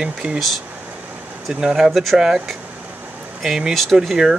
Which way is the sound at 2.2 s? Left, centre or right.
Centre.